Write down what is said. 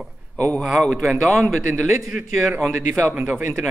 how it went on, but in the literature on the development of international